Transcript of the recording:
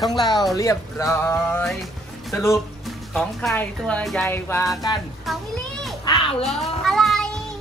ของเราเรียบร้อย สรุปของใครตัวใหญ่กว่ากัน ของวิลลี่ อ้าวเหรอ อะไร